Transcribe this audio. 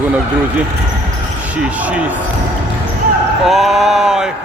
Рахунок, друзі. 6-6. Ой!